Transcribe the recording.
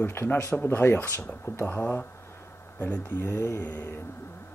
Örtünərsə bu daha yaxşıdır. Bu daha belə deyək,